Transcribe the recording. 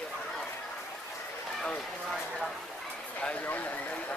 Ừ. Vô nhìn đi.